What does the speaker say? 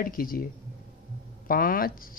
कीजिए 5।